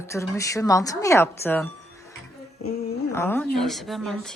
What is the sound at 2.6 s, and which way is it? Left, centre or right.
Speech, centre.